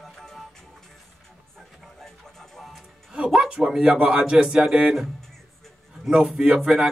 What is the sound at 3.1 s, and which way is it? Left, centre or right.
Music, centre.